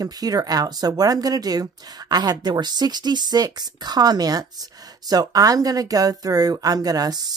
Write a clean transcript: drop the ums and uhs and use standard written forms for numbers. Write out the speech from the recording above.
Computer out. So what I'm going to do, there were 66 comments. So I'm going to go through, I'm going to